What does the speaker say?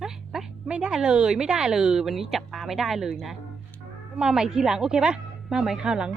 ไปไปไม่ได้เลยไม่ได้เลย วันนี้จับปลาไม่ได้เลยนะ มาใหม่ทีหลังโอเคปะมาใหม่คราวหลัง